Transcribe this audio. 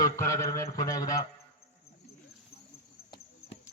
उत्तरादरम्यान पुन्हा एकदा.